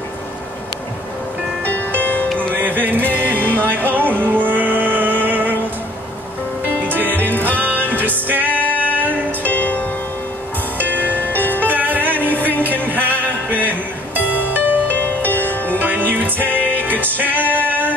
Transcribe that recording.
Living in my own world, didn't understand that anything can happen when you take a chance.